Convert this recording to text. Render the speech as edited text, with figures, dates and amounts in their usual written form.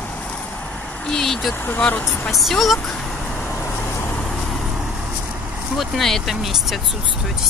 И идет поворот в поселок. Вот на этом месте отсутствуют.